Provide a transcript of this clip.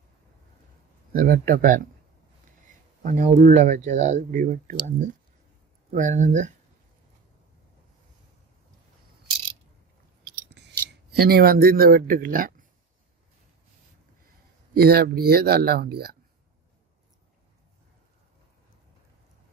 இந்த வெட்டை பாருங்க, கொஞ்சம் உள்ளே வச்சு, அதாவது இப்படி வெட்டு வந்து பாருங்க. இந்த இனி வந்து இந்த வெட்டுக்குள்ள இதை அப்படியே தள்ள வேண்டியா.